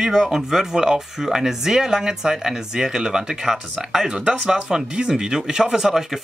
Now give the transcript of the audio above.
Und wird wohl auch für eine sehr lange Zeit eine sehr relevante Karte sein. Also, das war's von diesem Video. Ich hoffe, es hat euch gefallen.